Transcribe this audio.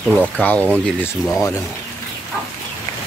O local onde eles moram.